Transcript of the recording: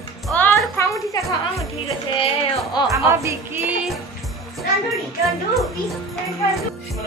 অ, খং উঠিছে, খং উঠি গৈছে। আমাৰ বিকি।